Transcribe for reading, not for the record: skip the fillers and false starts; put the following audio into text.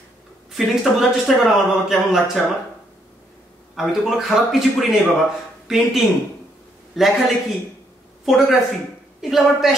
ফিলিংসটা বোঝার চেষ্টা করো আমার বাবা, কেমন লাগছে আমার। আমি তো কোনো খারাপ কিছু করি নাই বাবা। পেন্টিং, লেখালেখি, ফটোগ্রাফি, এগুলো আমার।